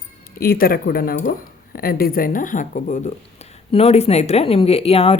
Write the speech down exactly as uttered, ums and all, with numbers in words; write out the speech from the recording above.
ಈ ಥರ ಕೂಡ ನಾವು ಡಿಸೈನ್ನ ಹಾಕ್ಕೋಬೋದು. ನೋಡಿ ಸ್ನೇಹಿತರೆ, ನಿಮಗೆ ಯಾವ.